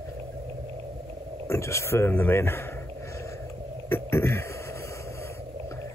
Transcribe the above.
And just firm them in.